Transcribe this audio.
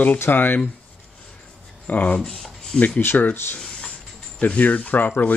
Little time making sure it's adhered properly.